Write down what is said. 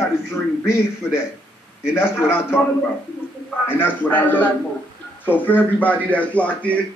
Got to dream big for that. And that's what I talk about. And that's what I love the most. So for everybody that's locked in,